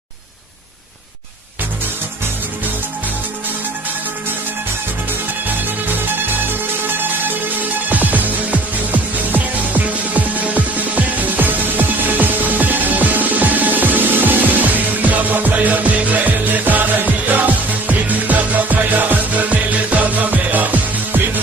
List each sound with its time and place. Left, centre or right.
7.9 s music: right